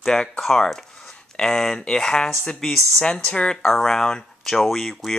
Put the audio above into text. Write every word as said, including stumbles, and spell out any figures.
Deck card. And it has to be centered around Joey Wheeler.